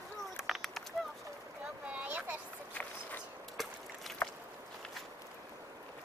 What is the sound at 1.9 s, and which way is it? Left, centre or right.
Speech, centre.